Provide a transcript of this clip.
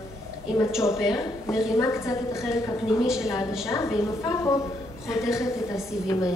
עם הצ'ופר, מרימה קצת את החלק הפנימי של העדשה, ועם הפאקו חותכת את הסיבים האלה.